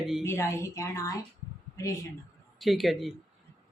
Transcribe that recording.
جی۔ میرا ایہہ کہنا ہے، آپریشن نہ کرواؤ۔ ٹھیک ہے جی۔